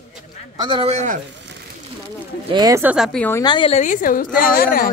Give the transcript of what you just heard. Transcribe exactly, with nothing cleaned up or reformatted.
¿Dónde la voy a dejar? Eso, Sapín, hoy nadie le dice, hoy usted no, agarra.